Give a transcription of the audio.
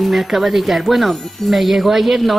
Me acaba de llegar. Bueno, me llegó ayer, no.